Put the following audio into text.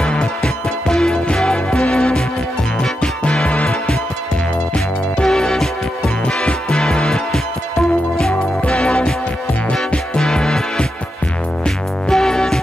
(no speech)